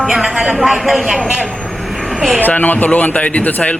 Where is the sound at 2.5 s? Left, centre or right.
Left.